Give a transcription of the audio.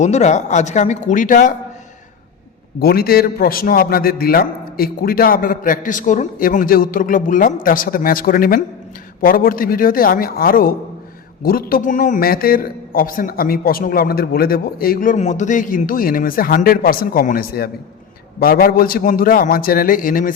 বন্ধুরা, আজকে আমি 20টা গণিতের প্রশ্ন আপনাদের দিলাম। এই 20টা আপনারা প্র্যাকটিস করুন এবং যে উত্তরগুলো বললাম তার সাথে ম্যাচ করে নেবেন। পরবর্তী ভিডিওতে আমি আরও গুরুত্বপূর্ণ ম্যাথের অপশান আমি প্রশ্নগুলো আপনাদের বলে দেবো। এইগুলোর মধ্য দিয়ে কিন্তু এনএমএসে 100% কমন এসে যাবে। বারবার বলছি বন্ধুরা, আমার চ্যানেলে এনএমএস।